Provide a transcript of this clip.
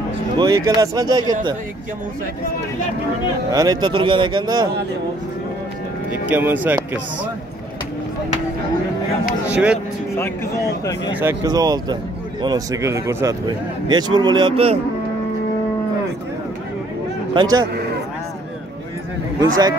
Bu ikkalasi qanchaga ketdi? 2.18. Ana yerda turgan ekanda. 2.18. Shved 8.6 aka. 8.6. Mana sigirni ko'rsatib qo'y. Necha pul bo'lyapti? Qancha? 18.